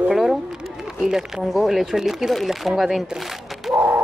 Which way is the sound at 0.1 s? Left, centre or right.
Centre.